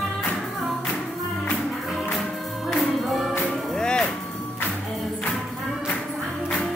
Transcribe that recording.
Yeah.